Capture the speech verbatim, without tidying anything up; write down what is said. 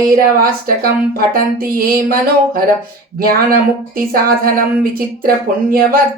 భైరవాష్టకం పఠంతి ఏ మనోహరం జ్ఞానముక్తి సాధనం విచిత్ర పుణ్యవర్ధనం.